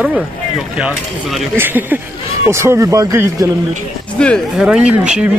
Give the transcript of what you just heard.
Var mı? Yok ya, o kadar yok. O zaman bir banka git gelelim diyor. Biz de herhangi bir şeyimiz